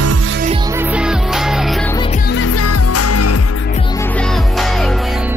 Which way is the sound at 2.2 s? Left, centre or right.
Left.